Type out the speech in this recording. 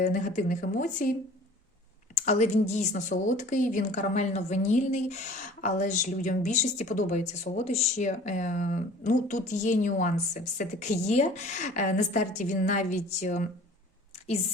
Негативних емоцій. Але він дійсно солодкий, він карамельно-ванільний, але ж людям в більшості подобаються солодощі. Ну, тут є нюанси, все-таки є. На старті він навіть із